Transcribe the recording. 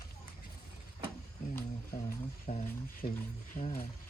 1 2 3 4 5